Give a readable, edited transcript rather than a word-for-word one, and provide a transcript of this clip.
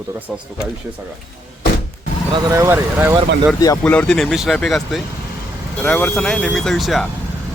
होतो कसा असतो, काय विषय सगळा. तर आज रविवार आहे. रविवार म्हणल्यावरती या पुलावरती नेहमीच ट्रॅफिक असते. रविवारचा नाही, नेहमीचा विषय हा.